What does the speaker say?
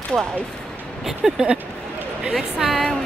Twice. Next time.